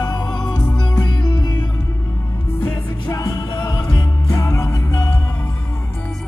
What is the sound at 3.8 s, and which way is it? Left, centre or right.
Music, left.